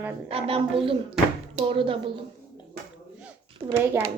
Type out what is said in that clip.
Ha, ben buldum. Doğru da buldum. Buraya geldim.